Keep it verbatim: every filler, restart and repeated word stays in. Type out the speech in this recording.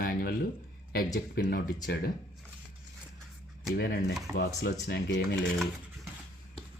Manual, eject pin ఒకటి ఇచ్చాడు. ఇవేనండి బాక్స్లో వచ్చినాక, ఏమీ లేవు.